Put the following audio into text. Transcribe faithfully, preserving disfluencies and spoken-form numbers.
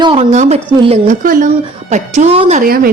ഉറങ്ങാൻ പറ്റുന്നില്ല. നിങ്ങൾക്ക് വല്ലതും പറ്റുമോ എന്നറിയാൻ വേണ്ടി.